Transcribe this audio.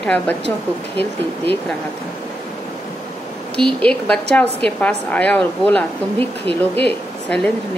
बच्चों को खेलते देख रहा था कि एक बच्चा उसके पास आया और बोला, तुम भी खेलोगे? शैलेंद्र ने।